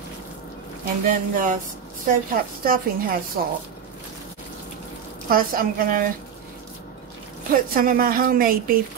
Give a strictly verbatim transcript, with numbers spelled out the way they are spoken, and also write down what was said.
And then the stovetop stuffing has salt. Plus, I'm gonna put some of my homemade beef.